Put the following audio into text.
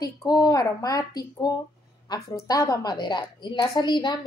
Aromático, afrutado, amaderado. Y la salida.